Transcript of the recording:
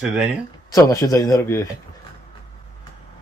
Siedzenie? Co na siedzenie narobiłeś?